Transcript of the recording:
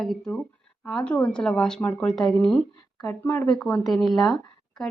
ಆಗಿತ್ತು, ಆದರೂ ಒಂದು ಸಲ ವಾಶ್ ಮಾಡ್ಕೊಳ್ತಾ ಇದ್ದೀನಿ. ಕಟ್ ಮಾಡಬೇಕು ಅಂತೇನಿಲ್ಲ.